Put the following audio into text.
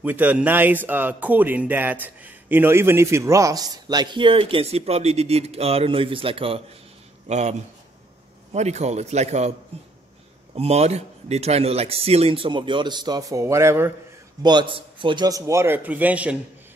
with a nice coating that, you know, even if it rusts, like here you can see probably they did, I don't know if it's like a, what do you call it? Like a mud. They're trying to like seal in some of the other stuff or whatever. But for just water prevention,